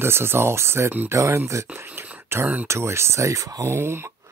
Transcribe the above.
This is all said and done, that return to a safe home.